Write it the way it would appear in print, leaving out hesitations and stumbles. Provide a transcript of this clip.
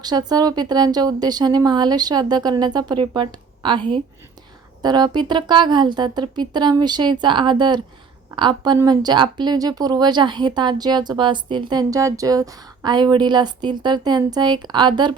पक्षात सर्व पितरांच्या उद्देशाने महालय श्राद्ध करण्याचा परिपाठ आहे. तर पित्र का घालतात? तर पितरांविषयीचा आदर आपण म्हणजे आपले जे पूर्वज आहेत, आजी आजोबा असतील, त्यांच्या आजी आईवडील असतील, तर त्यांचा एक आदर.